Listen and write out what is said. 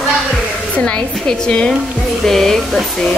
It's a nice kitchen. It's big. Let's see.